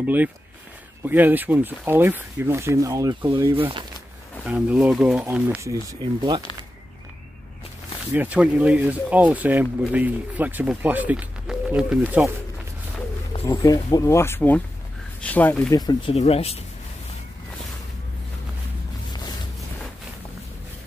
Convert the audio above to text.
I believe. But yeah, this one's olive. You've not seen the olive colour either. And the logo on this is in black. Yeah, 20 litres, all the same with the flexible plastic loop in the top. Okay, but the last one, slightly different to the rest.